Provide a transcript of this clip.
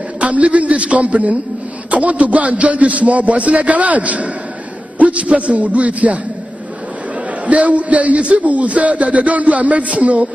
I'm leaving this company. I want to go and join these small boys in a garage. Which person will do it here? His people will say that they don't do a medicine. No.